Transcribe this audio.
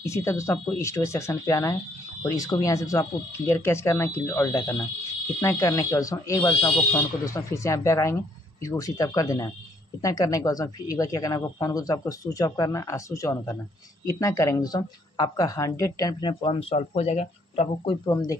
इसी तरह दोस्तों आपको स्टोरेज सेक्शन पे आना है और इसको भी यहाँ से दोस्तों आपको क्लियर कैच करना है, clear all data करना है। इतना करने के बाद दोस्तों एक बार दोस्तों आपको फ़ोन को दोस्तों फिर से यहाँ बैक आएंगे, इसको उसी तरफ कर देना है। इतना करने के बाद दोस्तों फिर एक बार क्या करना है, आपको फ़ोन को दोस्तों आपको स्विच ऑफ करना और स्विच ऑन करना। इतना करेंगे दोस्तों आपका 110% प्रॉब्लम सॉल्व हो जाएगा और आपको कोई प्रॉब्लम।